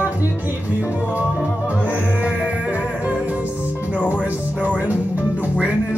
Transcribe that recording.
To keep me warm. Yes, snow is snowing, the wind is